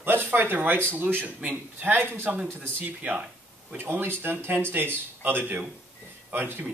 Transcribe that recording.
Let's fight the right solution. I mean, tagging something to the CPI, which only 10 states other do, or excuse me,